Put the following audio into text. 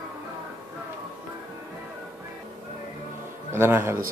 And then I have this